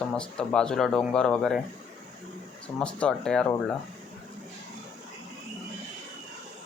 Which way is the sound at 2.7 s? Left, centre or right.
Centre.